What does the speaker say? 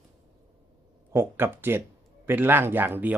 6 กับ 7 เป็นล่างอย่างเดียว